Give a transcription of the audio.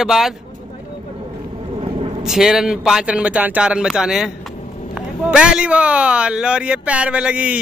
बाद 6 run 5 run बचाने, 4 run बचाने हैं। पहली बॉल और ये पैर में लगी।